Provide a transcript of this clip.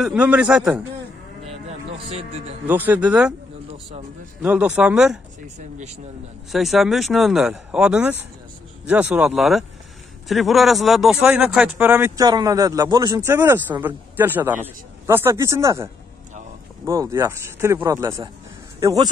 Nomeringizni ayting. 97'den. 97'dan 091 091 85 00. 85 00. Adınız? Jasur. Jasur adları. Telefon arasında dostlar yine qaytib beraman 2,5dan dedilar. Bo'lishini necha berasiz bir kelishadi. Dastlabki ichindagi. Bo'ldi, yaxshi. Telefon adlasa.